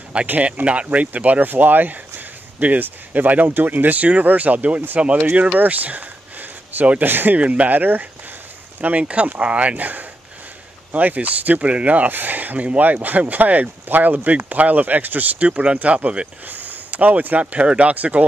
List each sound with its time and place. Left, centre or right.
0.1 s speech: right
0.6 s speech: right
0.9 s speech: right
1.5 s speech: right
7.0 s speech: right
7.3 s speech: right
8.9 s speech: right
9.8 s speech: right
12.1 s speech: right
15.4 s speech: right
16.4 s speech: right